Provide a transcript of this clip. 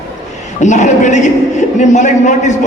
ನಾಳೆ ಬೆಳಿಗ್ಗೆ ನಿಮ್ಮ ಮನೆಗೆ ನೋಟಿಸ್.